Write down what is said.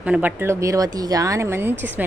మన బట్టలు బీరువా తీయగానే మంచి స్మెల్.